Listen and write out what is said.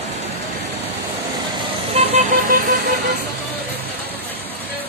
(no speech)